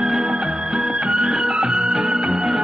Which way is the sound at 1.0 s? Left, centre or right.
Centre.